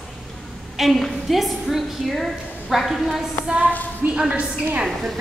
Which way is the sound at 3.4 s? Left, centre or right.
Right.